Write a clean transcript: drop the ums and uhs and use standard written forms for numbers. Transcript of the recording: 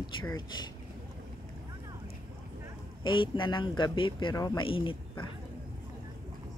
Church. 8 na ng gabi pero mainit pa.